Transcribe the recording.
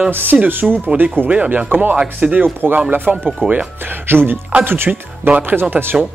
Ci-dessous pour découvrir comment accéder au programme La Forme pour courir. Je vous dis à tout de suite dans la présentation.